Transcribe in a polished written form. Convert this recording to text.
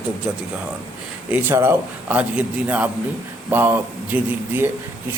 জাতিকা হন। এছাড়াও আজকের দিনে আপনি বা যে দিক দিয়ে কিছু।